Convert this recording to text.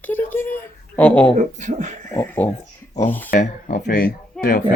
Kitty, kitty. Oh. Yeah, afraid.